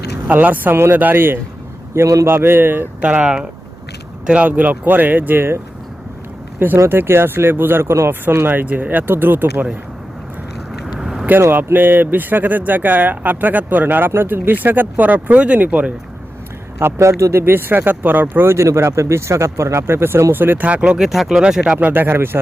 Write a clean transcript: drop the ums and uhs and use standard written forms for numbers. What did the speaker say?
আল্লাহর সামনে দাঁড়িয়ে এমনভাবে তারা তেলাওয়াতগুলো করে যে পেছনে থেকে আসলে বোঝার কোনো অপশন নাই যে এত দ্রুত পড়ে। কেন আপনি 20 রাকাতের জায়গায় 8 রাকাত পড়েন? আর আপনার যদি 20 রাকাত পড়ার প্রয়োজনই পড়ে, আপনার যদি 20 রাকাত পড়ার প্রয়োজনই পড়ে, আপনি 20 রাকাত পড়েন। আপনার পেছনে মুসল্লি থাকলো কি থাকলো না সেটা আপনার দেখার বিষয়।